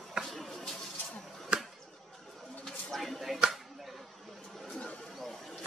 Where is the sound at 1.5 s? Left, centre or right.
Right.